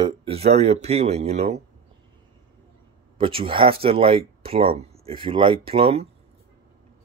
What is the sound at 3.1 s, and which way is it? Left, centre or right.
Speech, centre.